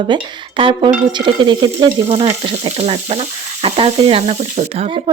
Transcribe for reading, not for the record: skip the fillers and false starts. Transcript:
তারপর হচ্ছে এটাকে রেখে দিলে জীবনও একটার সাথে একটা লাগবে না, আর তাড়াতাড়ি রান্না করে ফেলতে হবে।